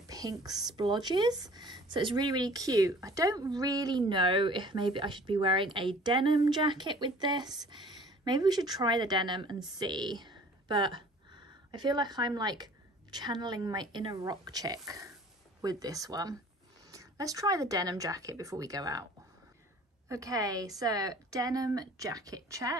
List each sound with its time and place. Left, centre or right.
0.0 s speech: centre
20.1 s speech: centre